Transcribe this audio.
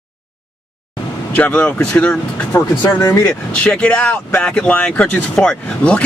John Vollaro for Conservative Media. Check it out back at Lion Country Safari. Look